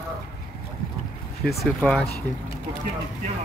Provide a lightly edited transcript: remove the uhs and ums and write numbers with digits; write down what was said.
Ce se face?